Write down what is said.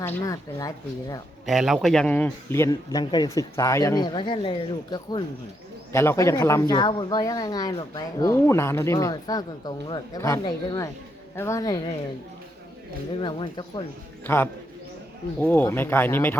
ผ่านมาเป็นหลายปีแล้ว แต่เราก็ยังเรียนยังก็ยังศึกษายัง แต่แม่บ่ทันได้ลูกจักคนพุ่น แต่เราก็ยังคลำอยู่ สาวพุ่นบ่ยังง่ายๆหรอกไป โอ้นานแล้วนี่แม่ ฟังตรงๆเลยแต่ว่าได้จังไงแต่ว่าได้เรื่องว่าจักคน ครับ โอ้แม่กายนี่ไม่ธรร